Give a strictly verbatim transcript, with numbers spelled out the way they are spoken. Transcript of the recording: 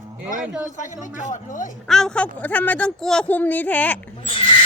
เอ็ม เขายังไม่จอดเลย เอาเขาทำไมต้องกลัวคุ้มนี้แท้